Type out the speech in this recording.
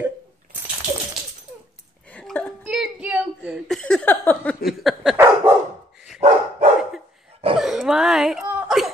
You're joking. Why?